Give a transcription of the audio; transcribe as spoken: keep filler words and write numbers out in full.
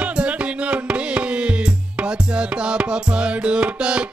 అంతటి నుండి పశ్చాత్తాపపడుట.